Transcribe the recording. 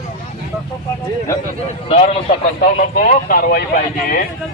तर नुसता प्रस्ताव नको, कारवाई पाहिजे.